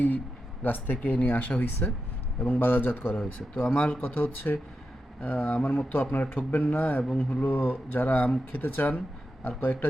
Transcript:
গাছ থেকে নিয়ে আসা হয়েছে এবং বাজারজাত করা হয়েছে। তো আমার কথা হচ্ছে, আমার মতো আপনারা ঠকবেন না এবং হলো যারা আম খেতে চান আর কয়েকটা।